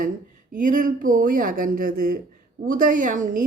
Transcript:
இருள் போய் அகன்றது. உதயம்.